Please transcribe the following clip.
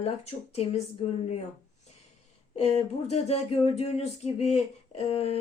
Çok temiz görünüyor. Burada da gördüğünüz gibi.